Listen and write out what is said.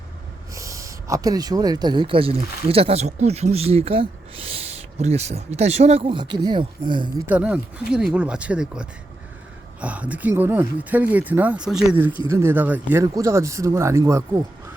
앞에는 시원해. 일단 여기까지는 의자 다 접고 주무시니까 모르겠어요. 일단 시원할 것 같긴 해요. 예, 일단은 후기는 이걸로 맞춰야 될 것 같아. 아, 느낀 거는 이 테일게이트나 sunshade 이렇게 이런 데다가 얘를 꽂아가지고 쓰는 건 아닌 것 같고.